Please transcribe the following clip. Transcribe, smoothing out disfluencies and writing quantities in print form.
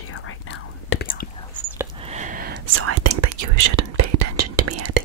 You right now, to be honest. So I think that you shouldn't pay attention to me. I think.